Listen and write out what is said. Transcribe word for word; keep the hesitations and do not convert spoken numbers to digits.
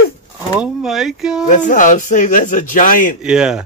Oh my god. That's not safe. That's a giant. Yeah.